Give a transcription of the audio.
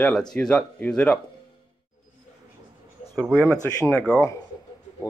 Yeah, let's use it up. Spróbujemy coś innego.